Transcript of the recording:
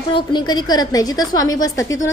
आपण ओपनिंग कधी करत नाही, जिथं स्वामी बसतात तिथून.